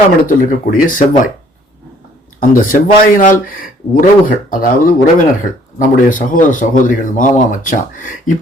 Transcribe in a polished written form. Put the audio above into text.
இடத்தில் இருக்கக்கூடிய செவ்வாய், அந்த செவ்வாயினால் உறவுகள், அதாவது உறவினர்கள், நம்முடைய சகோதர சகோதரிகள், மாமா மச்சான்,